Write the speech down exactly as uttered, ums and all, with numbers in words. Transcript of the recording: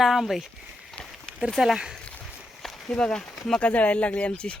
लांब आहे. तर चला, हे बघा, मका जळायला लागली आमची.